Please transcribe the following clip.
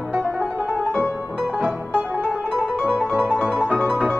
(no speech)